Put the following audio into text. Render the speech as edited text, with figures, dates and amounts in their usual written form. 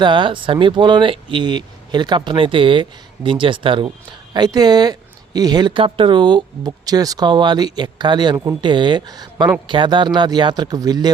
సమీపంలోనే ఈ హెలికాప్టర్ని అయితే దించేస్తారు. అయితే ఈ హెలికాప్టరు బుక్ చేసుకోవాలి, ఎక్కాలి అనుకుంటే మనం కేదార్నాథ్ యాత్రకు వెళ్ళే